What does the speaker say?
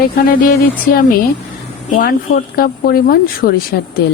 এখানে দিয়ে দিচ্ছি আমি 1/4 কাপ পরিমাণ সরিষার তেল।